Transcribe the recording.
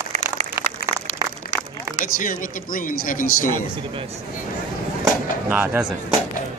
Let's hear what the Bruins have in store. Nah, it doesn't.